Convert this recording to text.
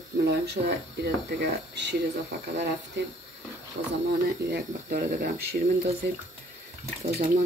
ملایم شده. این دیگه شیر اضافه کرده رفتیم. تا زمان یک مقدار دیگه هم شیر مندازیم. تا زمان.